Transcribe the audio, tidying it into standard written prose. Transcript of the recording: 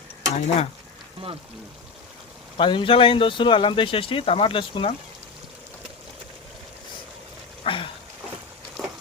ఆయన 10 నిమిషాలు అయింది దోస్తులు. అల్లం పేస్ట్ చేసి టమాటాలు వేసుకుందాం.